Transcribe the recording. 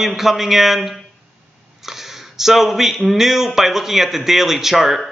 Coming in. So we knew by looking at the daily chart.